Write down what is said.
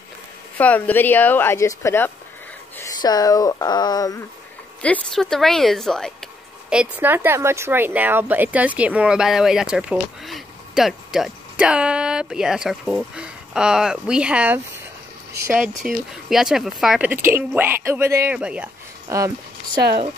From the video I just put up. So, this is what the rain is like. It's not that much right now, but it does get more. By the way, that's our pool. Da, da, da. But yeah, that's our pool. We have shed too. We also have a fire pit that's getting wet over there, but yeah. So.